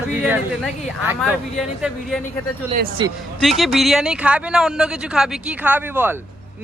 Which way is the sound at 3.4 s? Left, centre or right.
Centre.